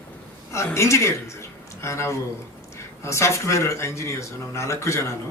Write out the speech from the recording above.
Engineering sir. ನಾವು software engineers, ನಾವು ನಾಲ್ಕು ಜನನು.